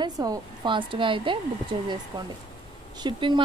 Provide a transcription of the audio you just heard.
So ఫాస్ట్గా అయితే book చేసేసుకోండి. షిప్పింగ్.